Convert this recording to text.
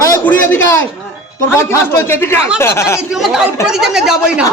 এই বুড়ি এদিকে আয়। তোর বল ফার্স্ট হয়েছে, এদিকে আয়। আমার দরকার নেই, তুই আমাকে আউট করে দিতে আমি যাবোই না।